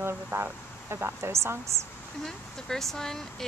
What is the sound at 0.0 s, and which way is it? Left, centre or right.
Speech, right.